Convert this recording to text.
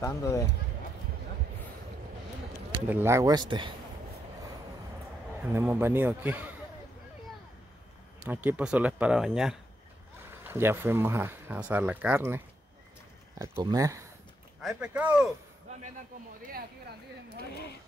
Del lago este. Hemos venido aquí. Aquí pues solo es para bañar. Ya fuimos a asar la carne, a comer. ¡Hay pescado! Como 10 aquí grandísimos.